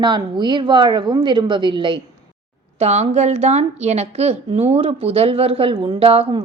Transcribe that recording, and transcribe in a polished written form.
நான் உயிர் வாழவும் விரும்பவில்லை. தாங்கள்தான் எனக்கு 100 புதல்வர்கள் உண்டாகும்.